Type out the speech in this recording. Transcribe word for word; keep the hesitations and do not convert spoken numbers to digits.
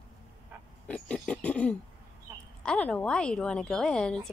I don't know why you'd want to go in. It's a